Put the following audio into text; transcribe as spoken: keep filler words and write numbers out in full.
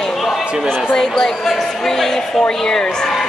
Two minutes. He's played like three, four years.